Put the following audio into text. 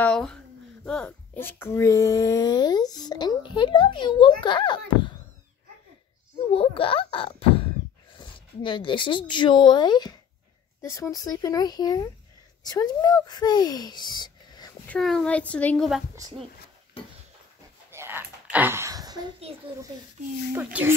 Oh, look, it's Grizz. And hello, you woke up. You woke up. Now this is Joy. This one's sleeping right here. This one's Milkface. Turn on the lights so they can go back to sleep. Look at these little babies.